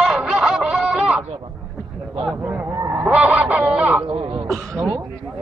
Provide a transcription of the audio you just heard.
ذهب ولا ووعد الله.